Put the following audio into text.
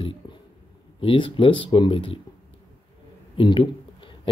3 is plus 1 by 3 into.